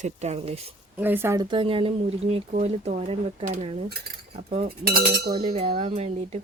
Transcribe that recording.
സെറ്റാണ് ഗൈസ്. അടുത്തത് ഞാൻ മുരിങ്ങക്കോല് തോരൻ വെക്കാനാണ്. അപ്പോൾ മുരിങ്ങക്കോല് വേവാൻ വേണ്ടിയിട്ട്.